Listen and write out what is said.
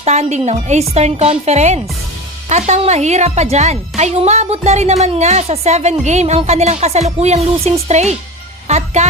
Standing ng Eastern Conference. At ang mahirap pa dyan ay umabot na rin naman nga sa 7 game ang kanilang kasalukuyang losing streak. At